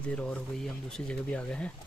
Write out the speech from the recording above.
देर और हो गई है, हम दूसरी जगह भी आ गए हैं।